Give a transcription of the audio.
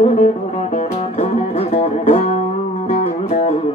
(no speech)